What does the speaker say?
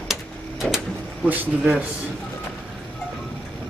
Listen to this.